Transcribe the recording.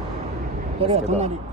これは隣。